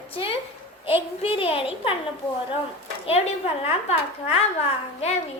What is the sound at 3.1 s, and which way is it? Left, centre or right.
A woman's voice, left.